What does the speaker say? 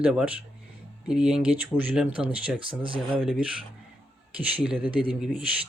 De var. Bir yengeç burcuyla mı tanışacaksınız ya da öyle bir kişiyle de dediğim gibi iş.